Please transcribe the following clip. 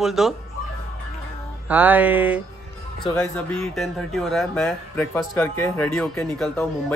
बोल दो हाय। So guys अभी 10:30 हो रहा है, मैं ब्रेकफास्ट करके रेडी होके निकलता हूँ मुंबई।